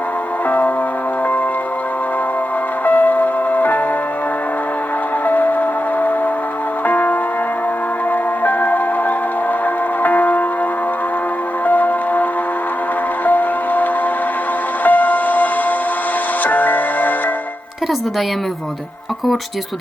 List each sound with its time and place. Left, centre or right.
2.8 s music: left
5.2 s music: left
8.4 s music: left
11.6 s music: left
13.2 s music: left
14.8 s music: left